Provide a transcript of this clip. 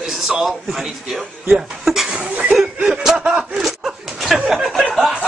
Is this all I need to do? Yeah.